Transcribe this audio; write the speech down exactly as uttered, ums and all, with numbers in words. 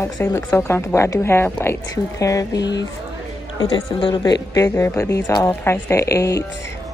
They look so comfortable. I do have like two pair of these. They're just a little bit bigger, but these are all priced at eight.